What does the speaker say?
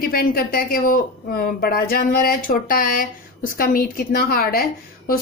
Depend करता है कि वो बड़ा जानवर है, छोटा है, उसका मीट कितना हार्ड है।